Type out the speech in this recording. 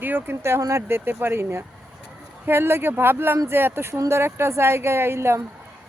Video কিন্তু এখন আর দিতে পারি না। হের লাগে ভাবলাম যে এত সুন্দর একটা জায়গায় আইলাম।